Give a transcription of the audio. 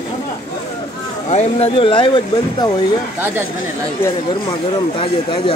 આ એમના જો લાઈવ જ બનતા હોય છે, તાજા જ બને લાઈવ. અત્યારે ગરમા ગરમ તાજે તાજા.